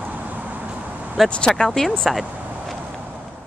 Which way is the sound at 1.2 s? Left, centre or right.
Centre.